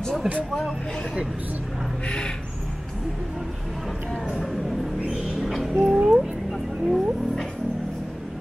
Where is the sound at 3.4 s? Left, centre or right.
Centre.